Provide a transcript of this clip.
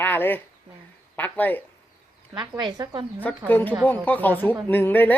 เลย แม่น ปักไว้ หมักไว้ซะก่อน สักครึ่งชั่วโมง พอข้าวสุกนึ่งได้เลย